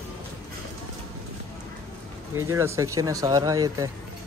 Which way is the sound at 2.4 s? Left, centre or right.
Centre.